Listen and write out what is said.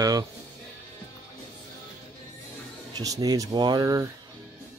Just needs water.